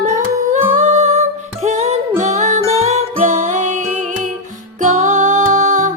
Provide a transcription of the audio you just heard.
มันลงขึ้นมาเมื่อไหร ก็